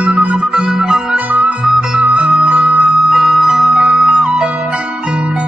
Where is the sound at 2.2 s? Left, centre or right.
Right.